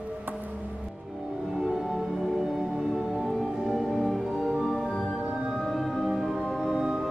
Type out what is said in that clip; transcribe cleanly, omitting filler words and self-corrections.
(no speech)